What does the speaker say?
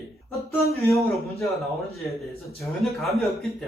어떤 유형으로 문제가 나오는지에 대해서 전혀 감이 없기 때문에.